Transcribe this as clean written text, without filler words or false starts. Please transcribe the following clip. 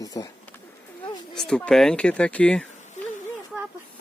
Ступеньки такі. Подожди, папа.